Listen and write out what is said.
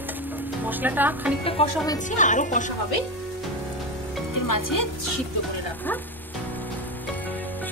মশলাটা খানিকটা কষা হয়েছে, আরো কষা হবে। এর মাঝে সিদ্ধ করে রাখা।